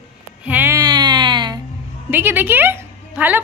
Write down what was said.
হ্যাঁ, দেখি দেখি ভালো।